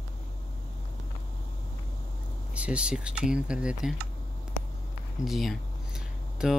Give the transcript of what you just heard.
इसे 16 कर देते हैं। जी हाँ, तो।